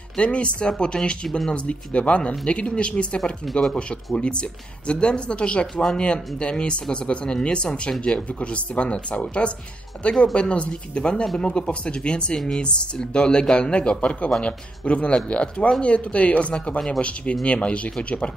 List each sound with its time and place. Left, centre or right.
0.2 s speech: left
3.4 s speech: centre
4.2 s speech: left